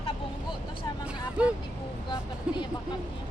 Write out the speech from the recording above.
Kabunggo to sa mga apat ni Puga, pati bakat niya.